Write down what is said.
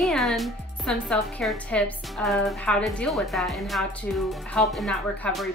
And some self-care tips of how to deal with that and how to help in that recovery.